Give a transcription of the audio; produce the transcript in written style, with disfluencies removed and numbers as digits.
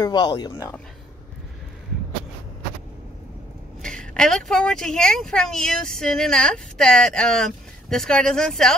Volume knob. I look forward to hearing from you soon enough that this car doesn't sell.